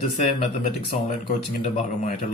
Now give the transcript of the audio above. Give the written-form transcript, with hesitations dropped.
HSA mathematics online കോച്ചിങ്ങിന്റെ ഭാഗമായിട്ടുള്ള.